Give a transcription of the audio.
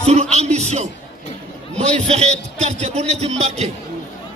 Sunu ambition mooy fexe quartier bu ne ci Mbacké.